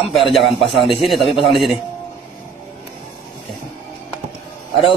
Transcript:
Ampere jangan pasang di sini, tapi pasang di sini. Ada.